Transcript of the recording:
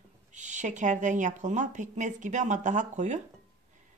Şekerden yapılma pekmez gibi ama daha koyu.